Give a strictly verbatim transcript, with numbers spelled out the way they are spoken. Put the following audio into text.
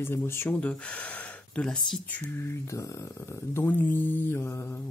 Émotions de, de lassitude, euh, d'ennui, euh,